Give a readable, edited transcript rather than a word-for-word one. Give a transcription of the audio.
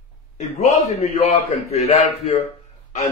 It grows in New York and Philadelphia.